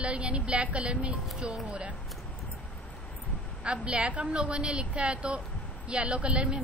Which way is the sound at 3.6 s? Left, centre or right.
Right.